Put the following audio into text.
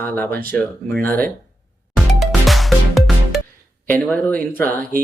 लाभांश मिळणार आहे. एन्व्हायरो इन्फ्रा ही.